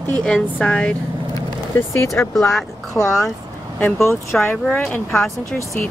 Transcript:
The inside, the seats are black cloth, and both driver and passenger seat